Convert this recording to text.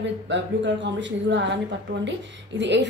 With blue colour combination. ఇది కూడా ఆరామి పట్టు అండి. ఇది 8.